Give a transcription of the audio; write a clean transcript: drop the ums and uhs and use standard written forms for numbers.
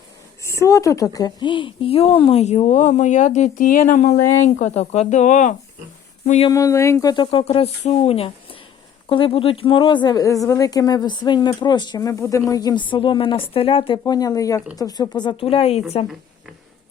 Що тут таке? Йо-моє, моя дитина маленька така, да. Моя маленька така красуня. Коли будуть морози, з великими свиньми проще, ми будемо їм соломи настеляти, поняли, як то все позатуляється.